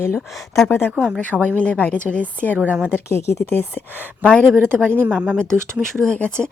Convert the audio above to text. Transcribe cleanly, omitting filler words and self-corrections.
এলো। তারপর দেখো আমরা সবাই মিলে বাইরে চলে এসেছি আর ওরা আমাদেরকে এগিয়ে দিতে এসেছে। বাইরে বেরোতে পারিনি, মাম্মামের দুষ্টুমি শুরু হয়ে গেছে।